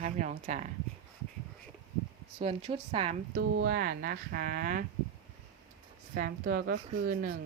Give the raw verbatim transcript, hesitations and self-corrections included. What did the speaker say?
พี่น้องจ๋า ส่วนชุด สาม ตัวนะคะ สาม ตัวก็คือ หนึ่ง